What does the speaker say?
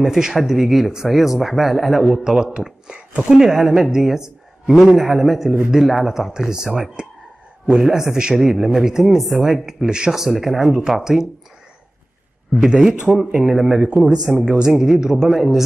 مفيش حد بيجيلك، فيصبح بقى القلق والتوتر. فكل العلامات ديت من العلامات اللي بتدل على تعطيل الزواج. وللأسف الشديد لما بيتم الزواج للشخص اللي كان عنده تعطيل، بدايتهم ان لما بيكونوا لسه متجوزين جديد ربما ان.